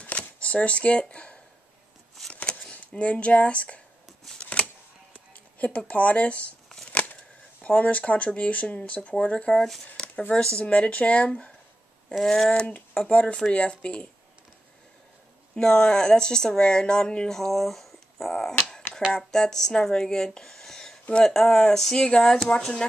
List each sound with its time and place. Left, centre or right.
0.0 s camera: left
3.0 s speech: left
4.4 s shuffling cards: left
5.1 s a sound: left
7.6 s speech: left
9.5 s speech: centre
9.9 s a sound: left
10.3 s speech: left
10.6 s speech: left
12.2 s speech: centre
12.4 s speech: left
15.5 s speech: centre
17.3 s speech: centre
19.1 s speech: centre